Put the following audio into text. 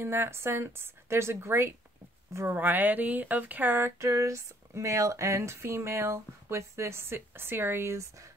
In that sense. There's a great variety of characters, male and female, with this series.